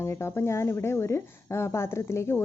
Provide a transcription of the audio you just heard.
കേട്ടോ. അപ്പോൾ ഞാനിവിടെ ഒരു പാത്രത്തിലേക്ക്